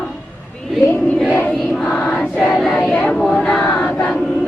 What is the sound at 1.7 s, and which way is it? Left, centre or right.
Choir, centre.